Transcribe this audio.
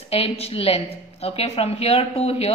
Edge length. Okay, from here to here.